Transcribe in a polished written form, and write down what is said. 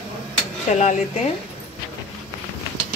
चला लेते हैं।